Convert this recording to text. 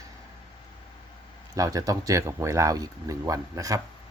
เราจะต้องเจอกับหวยลาวอีก 1 วันนะครับ